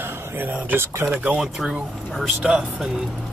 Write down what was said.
You know, just kind of going through her stuff and